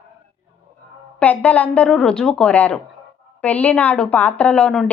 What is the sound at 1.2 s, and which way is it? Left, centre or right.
A woman's voice, centre.